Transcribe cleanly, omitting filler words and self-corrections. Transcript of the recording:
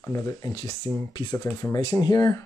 Another interesting piece of information here.